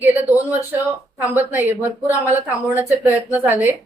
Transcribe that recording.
गेल्या 2 वर्ष थांबत नाहीये. भरपूर आम्हाला थांबवण्याचे प्रयत्न झाले.